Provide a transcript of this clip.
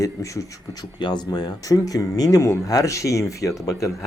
73,5 yazmaya? Çünkü minimum her şeyin fiyatı, bakın.